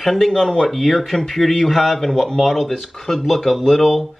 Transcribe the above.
Depending on what year computer you have and what model, this could look a little